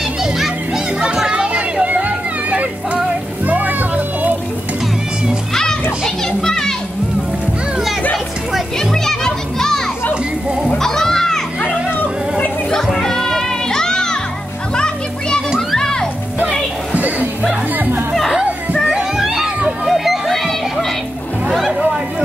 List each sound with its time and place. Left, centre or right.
1.0 s children playing: centre
2.0 s music: right
5.5 s children playing: centre
8.7 s children playing: centre
10.8 s music: centre
11.9 s a sound: left
12.8 s music: centre
14.8 s children playing: centre
15.7 s music: centre
16.3 s music: right
19.1 s a sound: centre
19.9 s music: centre
21.5 s a sound: centre